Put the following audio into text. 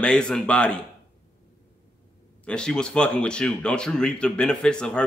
Amazing body. And she was fucking with you. Don't you reap the benefits of her